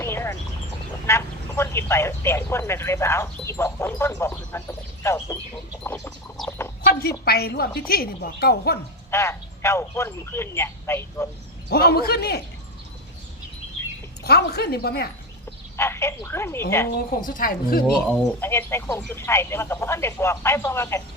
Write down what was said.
นี่นั่นนับคนที่ไปแปดคนแม่ก็เลยว่าเอาที่บอกคนคนบอกคือมัน900 คนที่ไปร่วมพิธีนี่บอกเก้าคน อ่าเก้าคนอยู่ขึ้นเนี่ยไปตน โอ้เอามาขึ้นนี่ความมาขึ้นนี่บ่แม่ อ่ะเฮ็ดอยู่ขึ้นนี่ โอ้ จ้ะ โค้งสุดท้ายมาขึ้นนี่ โอ้เอา เฮ็ดใส่โค้งสุดท้ายแต่ว่าก็บ่ทันได้บอกไปเพราะว่าก็